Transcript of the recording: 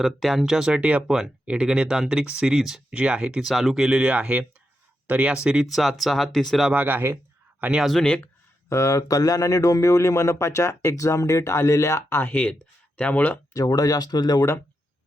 तर त्यांच्यासाठी आपण या ठिकाणी तांत्रिक सिरीज जी आहे ती चालू केलेली आहे. तर या सिरीजचा आजचा हा तिसरा भाग आहे. आणि अजून एक, कल्याण आणि डोंबिवली मनपाच्या एक्झाम डेट आलेल्या आहेत, त्यामुळं जेवढं जास्त होईल तेवढं.